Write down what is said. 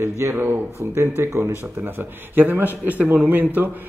El hierro fundente con esa tenaza. Y además este monumento